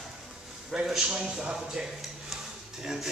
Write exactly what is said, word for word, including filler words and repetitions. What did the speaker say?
Regular swings to Huff and Terry. Ten.